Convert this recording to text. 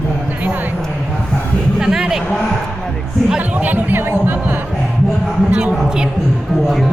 แต่หน้าเด็ก เอาจริงๆ รู้เดียวอายุมากกว่า คิด ตื่นกลัว